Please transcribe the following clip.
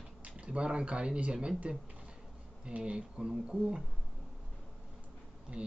Entonces voy a arrancar inicialmente con un cubo.